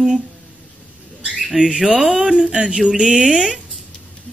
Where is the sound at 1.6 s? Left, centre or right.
Right.